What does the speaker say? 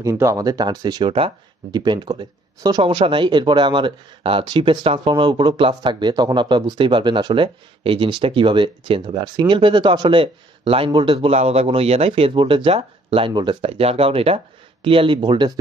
কিন্তু আমাদের টার্নস রেশিওটা ডিপেন্ড করে। সো সমস্যা নাই, এরপরে আমার three phase transformer উপরেও ক্লাস থাকবে, তখন আপনারা বুঝতেই পারবেন আসলে এই জিনিসটা কিভাবে চেঞ্জ হবে। আর সিঙ্গেল ফেজে তো আসলে লাইন ভোল্টেজ বলে আলাদা কোনো ইয়ে নাই, ফেজ ভোল্টেজ যা লাইন ভোল্টেজ তাই, যার কারণে এটা ক্লিয়ারলি ভোল্টেজ।